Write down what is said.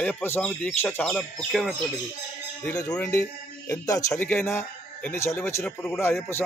అయ్యప్ప స్వామి దీక్ష చాలా ముఖ్యమైనటువంటిది. దీనిలో చూడండి, ఎంత చలికైనా ఎన్ని చలి వచ్చినప్పుడు కూడా అయ్యప్ప స్వామి.